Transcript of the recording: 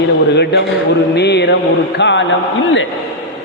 ஒரு இடம், ஒரு நேரம், ஒரு காலம் இல்லை.